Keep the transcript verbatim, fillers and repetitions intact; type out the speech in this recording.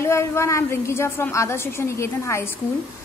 Hello everyone, I am Rinki Jha from Adarsh Shiksha Niketan High School.